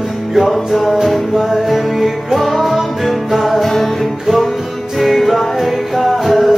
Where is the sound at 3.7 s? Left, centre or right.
Centre.